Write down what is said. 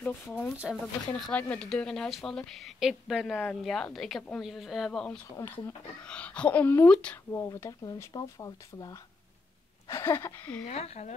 Vlog voor ons en we beginnen gelijk met de deur in huis vallen. Ik ben, ja, we hebben ons geontmoet. Wow, wat heb ik met mijn spelfout vandaag. Ja, ga.